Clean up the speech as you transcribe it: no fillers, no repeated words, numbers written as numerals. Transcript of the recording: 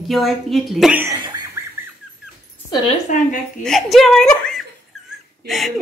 जेवायच घेतली. सरळ सांगा की. जेवायला.